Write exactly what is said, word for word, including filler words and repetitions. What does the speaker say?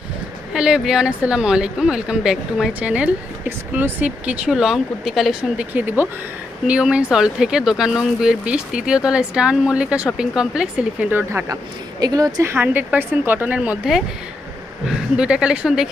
Hello everyone, আসসালামু আলাইকুম, welcome back to my channel. Exclusive কিছু লং কুর্তি কালেকশন দেখিয়ে দিব নিউমেন্স হল থেকে, দোকান নং দুইয়ের বিশ, তৃতীয় তলা, eastern Mallika shopping complex, elephant road, Dhaka. এগুলো হচ্ছে হান্ড্রেড পার্সেন্ট কটনের মধ্যে। দুইটা কালেকশন।